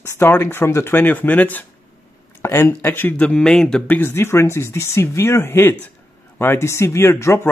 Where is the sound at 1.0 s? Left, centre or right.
Left.